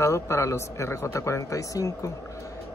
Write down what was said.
Para los RJ45.